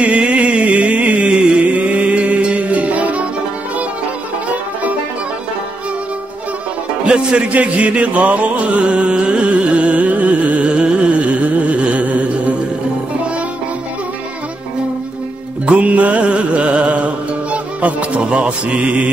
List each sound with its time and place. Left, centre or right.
0.0 s music: right
7.1 s music: right
15.6 s music: right